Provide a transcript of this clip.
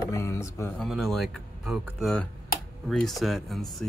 Means, but I'm gonna like poke the reset and see.